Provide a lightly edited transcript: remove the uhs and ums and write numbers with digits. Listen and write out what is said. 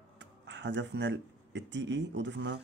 حذفنا ال TE وضفنا.